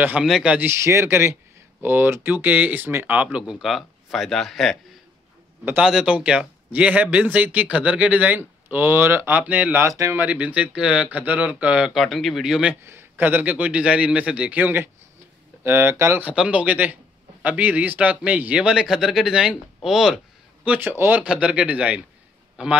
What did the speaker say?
हमने कहा जी शेयर करें, और क्योंकि इसमें आप लोगों का फ़ायदा है। बता देता हूँ क्या ये है बिन सईद की खदर के डिज़ाइन। और आपने लास्ट टाइम हमारी बिन सईद खदर और कॉटन की वीडियो में खदर के कोई डिज़ाइन इनमें से देखे होंगे, कल ख़त्म हो गए थे। अभी रीस्टॉक में ये वाले खदर के डिज़ाइन और कुछ और खदर के डिज़ाइन हमारे।